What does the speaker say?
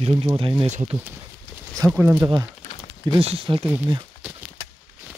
이런 경우 다 있네요. 저도 산골 남자가 이런 실수할 때가 있네요.